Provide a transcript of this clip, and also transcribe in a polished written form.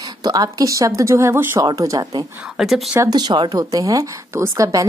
तो आपके शब्द जो है वो शॉर्ट हो जाते हैं, और जब शब्द शॉर्ट होते हैं तो उसका